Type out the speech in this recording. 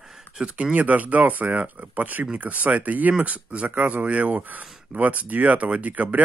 Все-таки не дождался я подшипника с сайта Emex. Заказывал я его 29 декабря.